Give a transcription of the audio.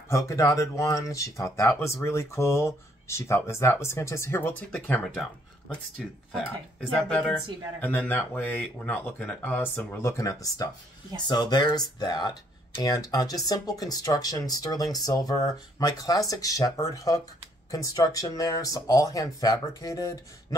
Polka dotted one. She thought that was really cool. She thought that was fantastic. Here, we'll take the camera down. Let's do that. Okay. Is that better? They can see better. And then that way we're not looking at us and we're looking at the stuff. Yes. So there's that. And just simple construction, sterling silver, my classic shepherd hook construction there. So all hand fabricated.